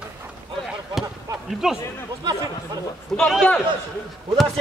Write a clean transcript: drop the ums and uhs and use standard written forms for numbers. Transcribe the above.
Удар, удар! Удар.